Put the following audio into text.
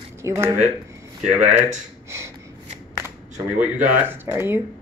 Do you want Give it. Give it. Show me what you got. Are you?